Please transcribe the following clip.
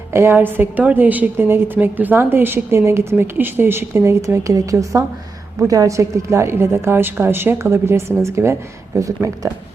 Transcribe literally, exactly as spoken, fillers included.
Eğer sektör değişikliğine gitmek, düzen değişikliğine gitmek, iş değişikliğine gitmek gerekiyorsa bu gerçeklikler ile de karşı karşıya kalabilirsiniz gibi gözükmekte.